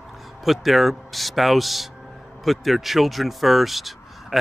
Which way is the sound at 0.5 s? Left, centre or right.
Centre.